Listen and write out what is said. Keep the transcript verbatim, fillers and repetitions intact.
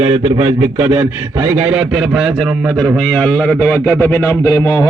গায়রাতের ফায়েজ ভিক্ষা দেন। তাই গায়রাতের ফায়েজের উম্মতের হয়ে আল্লাহর দেওয়া কেতাবি নাম ধরে।